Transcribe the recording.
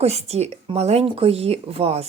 Якості маленької вази.